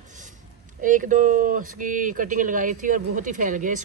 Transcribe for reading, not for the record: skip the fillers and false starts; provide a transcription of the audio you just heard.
एक दो उसकी कटिंग लगाई थी और बहुत ही फैल गया।